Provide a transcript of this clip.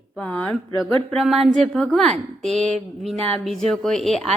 પણ પ્રગટ પ્રમાણ જે ભગવાન, તે વિના બીજો કોઈ એ.